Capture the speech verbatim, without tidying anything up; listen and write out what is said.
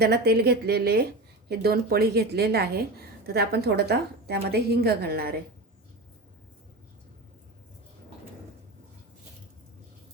त्यांना तेल घेतलेले, हे दोन पळी घेतलेलं आहे. तर आपण थोडं त्यामध्ये हिंग घालणार आहे.